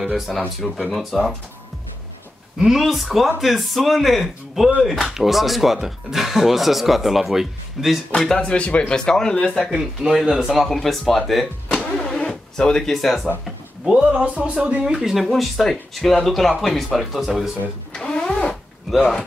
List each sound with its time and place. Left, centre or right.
0.0 s speech: centre
2.6 s speech: centre
8.4 s speech: left
9.7 s speech: centre
10.7 s speech: centre
12.1 s a sound: centre
13.9 s speech: right
15.0 s speech: centre
17.9 s vehicle: centre
18.9 s speech: centre